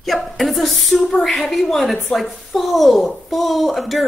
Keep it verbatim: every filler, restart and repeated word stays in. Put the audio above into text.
Yep, and it's a super heavy one. It's like full, full of dirt.